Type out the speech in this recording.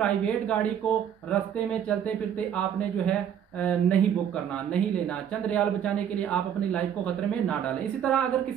Private गाड़ी को रास्ते में चलते फिरते आपने जो है नहीं बुक करना, नहीं लेना। चंद रियाल बचाने के लिए आप अपनी लाइफ को ख़तरे में ना डालें। इसी तरह अगर किसी